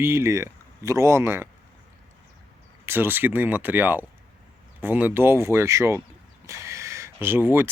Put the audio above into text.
Білі, дрони — це розхідний матеріал. Вони довго, якщо живуть.